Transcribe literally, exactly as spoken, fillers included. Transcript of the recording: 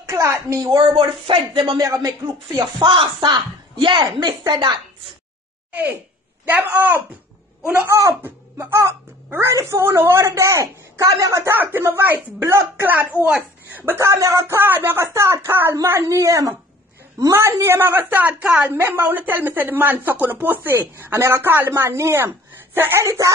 Clot me, worry about the feds them, I'm gonna make look for you faster. Yeah, me say that. Hey, them up. Uno up. Me up. Ready for uno water there. Cause me gonna talk to my voice, blood clot horse. Because me gonna call, me gonna start call man name. Man name I gonna start call. Remember when you tell me say the man suck on the pussy. And I gonna call the man name. So anytime.